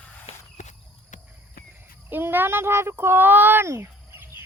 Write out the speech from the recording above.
อิ่มแล้วนะคะทุกคน